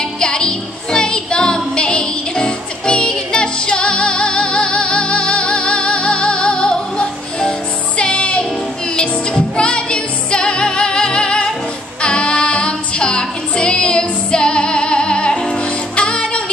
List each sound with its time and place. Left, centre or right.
0.2 s music: left
8.0 s music: left